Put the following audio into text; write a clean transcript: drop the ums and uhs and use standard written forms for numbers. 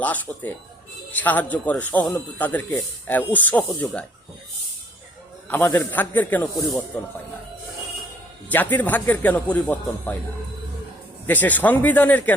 লাশ হতে সাহায্য করে, তাদেরকে উৎসাহ যোগায়। আমাদের ভাগ্যের কেন পরিবর্তন হয় না? জাতির ভাগ্যের কেন পরিবর্তন হয় না? দেশের সংবিধানের কেন?